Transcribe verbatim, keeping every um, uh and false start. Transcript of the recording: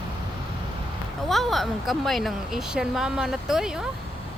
Kawawa man kamay ng Asian mama na to, eh, oh.